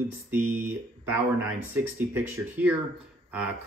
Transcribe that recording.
The Bauer 960 pictured here,